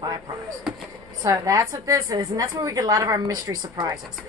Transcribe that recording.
Buy a prize. So that's what this is, and that's where we get a lot of our mystery surprises.